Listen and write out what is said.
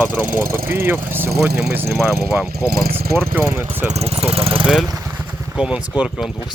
Квадромото Київ. Сьогодні ми знімаємо вам Command Scorpion. Це 200 модель. Command Scorpion.